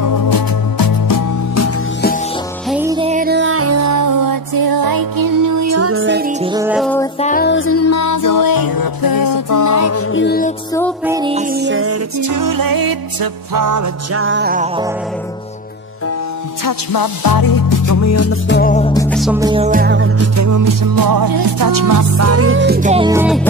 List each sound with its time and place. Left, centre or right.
0.0 s music: left
2.7 s music: centre; by 6.3 s right
6.4 s music: centre
7.2 s music: centre
11.1 s music: centre
11.5 s music: right
12.2 s music: right
14.1 s music: right
16.6 s music: left; by 23.4 s centre